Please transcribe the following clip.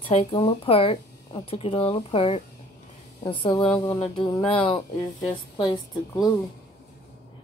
Take them apart. I took it all apart. And so what I'm going to do now is just place the glue.